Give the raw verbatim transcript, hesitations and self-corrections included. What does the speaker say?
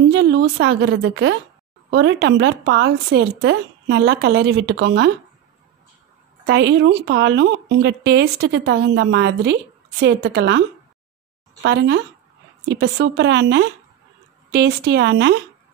கொஞ்சம் லூஸ் ஆகிறதுக்கு ஒரு டம்ளர் பால் சேர்த்து நல்லா கிளறி விட்டுக்கோங்க. தயிரும் பாலும் உங்கள் டேஸ்ட்டுக்கு தகுந்த மாதிரி சேர்த்துக்கலாம். பாருங்கள், இப்போ சூப்பரான டேஸ்டியான.